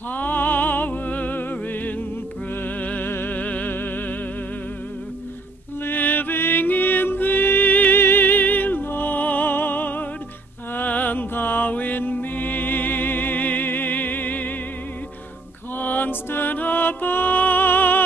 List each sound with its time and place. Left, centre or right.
0.1 s music: left
5.9 s music: left
15.8 s music: left